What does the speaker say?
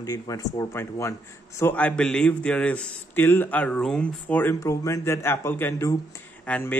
17.4.1. So I believe there is still a room for improvement that Apple can do, and